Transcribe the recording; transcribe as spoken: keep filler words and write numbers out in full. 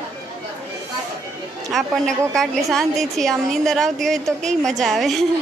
આપણને કોક આટલી શાંતિથી આમ નીંદર આવતી હોય તો કેવી મજા આવે.